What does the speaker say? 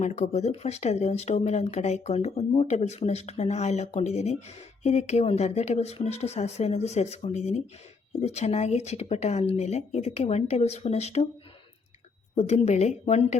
ಮಾಡ್ಕೋಬೋದು. ಫಸ್ಟ್ ಆದರೆ ಒಂದು ಸ್ಟವ್ ಮೇಲೆ ಒಂದು ಕಡಾಯಿ ಇಟ್ಕೊಂಡು ಒಂದು 3 ಟೇಬಲ್ ಸ್ಪೂನಷ್ಟು ನಾನು ಆಯಿಲ್ ಹಾಕ್ಕೊಂಡಿದ್ದೀನಿ. ಇದಕ್ಕೆ ಒಂದು ಅರ್ಧ ಟೇಬಲ್ ಸ್ಪೂನಷ್ಟು ಸಾಸಿವೆ ಅನ್ನೋದು ಸೇರಿಸ್ಕೊಂಡಿದ್ದೀನಿ. ಇದು ಚೆನ್ನಾಗಿ ಚಿಟಪಟ ಅಂದಮೇಲೆ ಇದಕ್ಕೆ 1 ಟೇಬಲ್ ಸ್ಪೂನಷ್ಟು ಉದ್ದಿನಬೇಳೆ, 1.